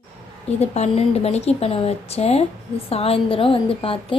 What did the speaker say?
இது 12 மணிக்கு இப்போ நான் வச்சேன். இது சாயந்தரம் வந்து பார்த்தேன்.